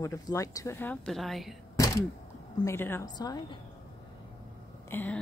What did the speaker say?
Would have liked to have, but I made it outside. And